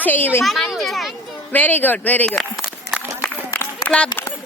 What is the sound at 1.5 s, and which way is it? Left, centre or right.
Speech, left.